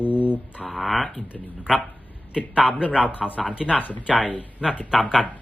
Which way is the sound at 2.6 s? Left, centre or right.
Left.